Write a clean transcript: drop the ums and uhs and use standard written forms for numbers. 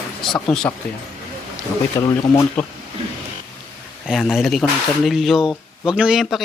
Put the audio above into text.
Saktong-sakto yan. Okay, tornilyo ko muna to. Ayan, nailagay ko ng tornilyo. Huwag nyo i-impact.